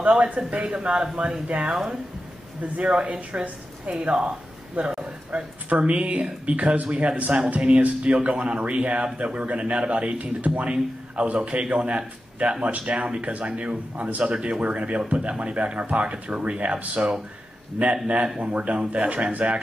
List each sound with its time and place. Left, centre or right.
0.0 s speech: right
2.8 s speech: right
10.4 s speech: right
10.7 s a man's voice: right